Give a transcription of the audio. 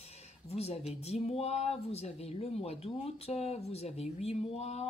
Vous avez 10 mois, vous avez le mois d'août, vous avez 8 mois.